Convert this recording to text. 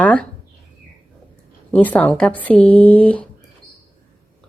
มี2กับ4